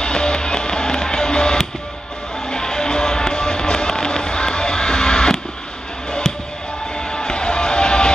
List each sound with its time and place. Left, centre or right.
0.0 s music: left
7.1 s music: centre